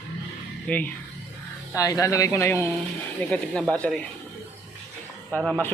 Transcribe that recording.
Okay. Ilalagay ko na yung negative na battery para mas